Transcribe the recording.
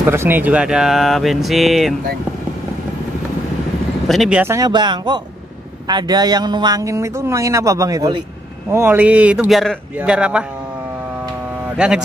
Terus nih juga ada bensin. Tank. Terus ini biasanya Bang, kok ada yang nuangin itu, nuangin apa Bang itu? Oli. Oh, oli itu biar apa? Nggak.